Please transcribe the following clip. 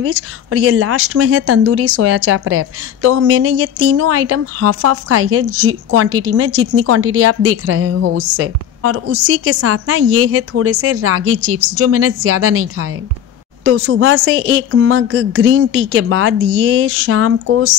और ये लास्ट में है तंदूरी सोया चाप रैप। तो मैंने ये तीनों item half half खाई है क्वांटिटी में, जितनी क्वांटिटी आप देख रहे हो उससे। और उसी के साथ ना ये है थोड़े से रागी चिप्स जो मैंने ज़्यादा नहीं खाए। तो सुबह से एक मग ग्रीन टी के बाद ये शाम को।